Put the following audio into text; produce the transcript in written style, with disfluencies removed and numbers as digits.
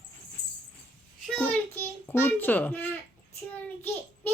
కూర్చో.